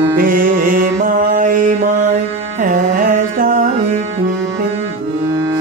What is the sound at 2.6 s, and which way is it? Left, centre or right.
Carnatic music, right.